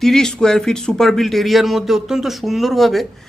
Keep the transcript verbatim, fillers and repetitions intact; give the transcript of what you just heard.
তিরিশ square feet super built এরিয়ার মধ্যে অত্যন্ত সুন্দরভাবে।